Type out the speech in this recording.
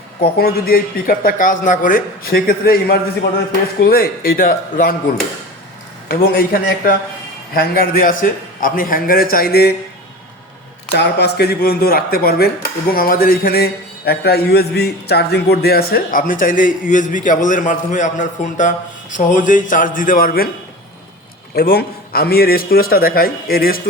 কখনো যদি এই পিক আপটা কাজ না করে, সেক্ষেত্রে ইমার্জেন্সি বাটনে প্রেস করলে এইটা রান করবে। এবং এইখানে একটা হ্যাঙ্গার দেওয়া আছে, আপনি হ্যাঙ্গারে চাইলে 4-5 কেজি পর্যন্ত রাখতে পারবেন। এবং আমাদের এইখানে একটা USB charging port দেওয়া আছে, আপনি চাইলে ইউএসবি কেবলের মাধ্যমে আপনার ফোনটা সহজেই চার্জ দিতে পারবেন। এবং আমি এর স্টোরেজটা দেখাই, এর।